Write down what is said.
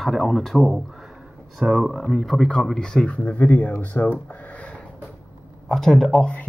Had it on at all. So, I mean, you probably can't really see from the video, so I've turned it off.